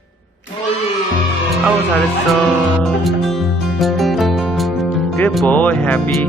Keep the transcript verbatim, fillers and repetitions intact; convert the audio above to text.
아우, 잘했어. Good boy, Happy.